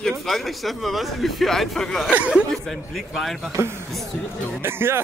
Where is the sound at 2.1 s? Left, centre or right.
Centre.